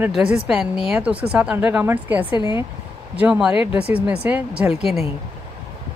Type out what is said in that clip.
Dresses पहननी है तो उसके साथ अंडरगारमेंट्स कैसे लें जो हमारे ड्रेसेस में से झलके नहीं।